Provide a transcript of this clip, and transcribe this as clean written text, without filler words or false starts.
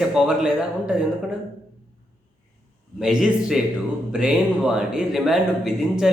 Power లేదా? ఉంటుంది. ఎందుకంటే మెజిస్ట్రేటు బ్రెయిన్ వాడి రిమాండ్.